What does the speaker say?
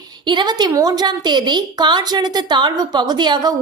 23ஆம் தேதி காற்றழுத்த தாழ்வு பகுதியாக.